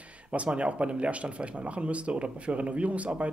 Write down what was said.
was man ja auch bei einem Leerstand vielleicht mal machen müsste oder für Renovierungsarbeiten.